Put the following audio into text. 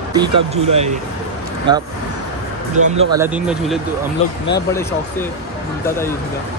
Tea cup झूला है ये। आप जो हम लोग अलादीन में झूले, तो हम लोग, मैं बड़े शौक से झूलता था ये झूला।